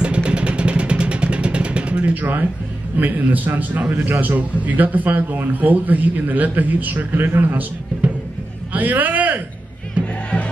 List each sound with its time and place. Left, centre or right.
0.0 s vehicle: centre
3.0 s a man's voice: right
10.0 s music: right